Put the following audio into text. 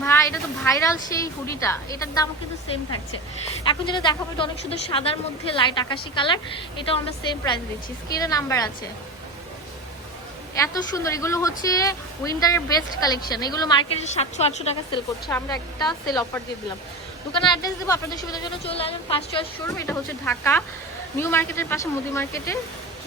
ভাই, এটা তো ভাইরাল সেই হুডিটা, এটার দাম কিন্তু সেম থাকছে। এখন যেটা দেখাবো এটা অনেক সুন্দর সাদার মধ্যে লাইট আকাশি কালার, এটাও আমরা সেম প্রাইস দিচ্ছি। স্ক্রিনে নাম্বার আছে। এত সুন্দর, এগুলো হচ্ছে উইন্টারের বেস্ট কালেকশন। এগুলো মার্কেটে 700-800 টাকা সেল করছে, আমরা একটা সেল অফার দিয়ে দিলাম। দোকানের অ্যাড্রেস দেবো আপনাদের সুবিধার জন্য, চলে আসবেন first choice showroom. এটা হচ্ছে ঢাকা নিউ মার্কেটের পাশে মোদি মার্কেটের।